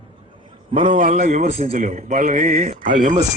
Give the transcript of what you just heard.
మనం వాళ్ళని విమర్శించలేము. వాళ్ళు విమర్శ.